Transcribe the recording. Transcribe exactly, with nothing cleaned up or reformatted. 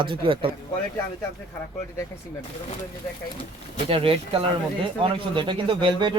রাজকীয় একটা কোয়ালিটি। আমি তো আপনার খারাপ কোয়ালিটি দেখাইছি ম্যাম, এরকম দেখাই। এটা রেড কালারের মধ্যে অনেক সুন্দর। এটা কিন্তু ভেলভেট।